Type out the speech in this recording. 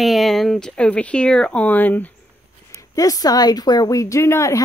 And over here on this side where we do not